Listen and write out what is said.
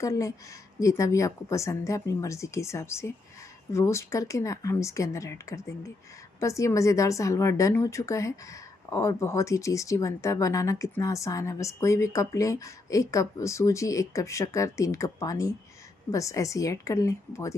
कर लें, जितना भी आपको पसंद है अपनी मर्ज़ी के हिसाब से। रोस्ट करके ना हम इसके अंदर ऐड कर देंगे। बस ये मज़ेदार सा हलवा डन हो चुका है और बहुत ही टेस्टी बनता है। बनाना कितना आसान है, बस कोई भी कप लें, 1 कप सूजी, 1 कप शक्कर, 3 कप पानी, बस ऐसे ही ऐड कर लें। बहुत ही।